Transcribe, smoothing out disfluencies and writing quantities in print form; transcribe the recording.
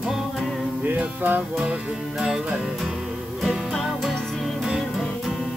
If I was in LA. If I was in LA.